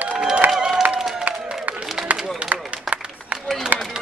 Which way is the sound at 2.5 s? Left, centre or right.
Right.